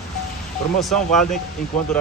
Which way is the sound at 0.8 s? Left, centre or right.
Centre.